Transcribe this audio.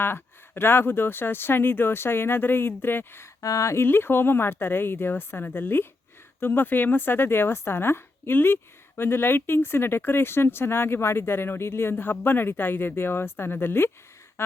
ರಾಹು ದೋಷ, ಶನಿ ದೋಷ ಏನಾದರೂ ಇದ್ದರೆ ಇಲ್ಲಿ ಹೋಮ ಮಾಡ್ತಾರೆ ಈ ದೇವಸ್ಥಾನದಲ್ಲಿ. ತುಂಬ ಫೇಮಸ್ ಆದ ದೇವಸ್ಥಾನ. ಇಲ್ಲಿ ಒಂದು ಲೈಟಿಂಗ್ಸಿನ ಡೆಕೋರೇಷನ್ ಚೆನ್ನಾಗಿ ಮಾಡಿದ್ದಾರೆ ನೋಡಿ. ಇಲ್ಲಿ ಒಂದು ಹಬ್ಬ ನಡೀತಾ ಇದೆ ದೇವಸ್ಥಾನದಲ್ಲಿ.